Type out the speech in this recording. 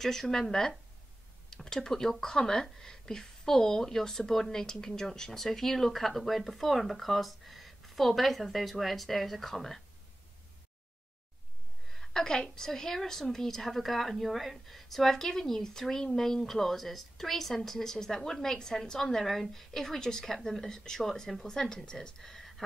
Just remember to put your comma before your subordinating conjunction. So if you look at the word before and because, before both of those words there is a comma. Okay, so here are some for you to have a go at on your own. So I've given you three main clauses, three sentences that would make sense on their own if we just kept them as short, simple sentences.